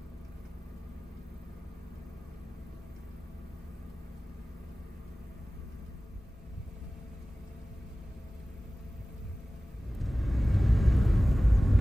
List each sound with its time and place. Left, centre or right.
9.9 s vehicle: centre